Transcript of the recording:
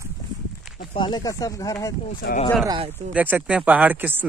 अब पहले का सब घर है तो सब उजड़ रहा है। तो देख सकते हैं पहाड़ किस।